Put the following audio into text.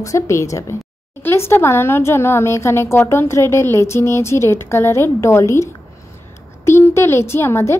বক্সে পেয়ে যাবে। নেকলেসটা বানানোর জন্য আমি এখানে কটন থ্রেডের লেচি নিয়েছি, রেড কালারের ডলির। তিনটে লেচি আমাদের।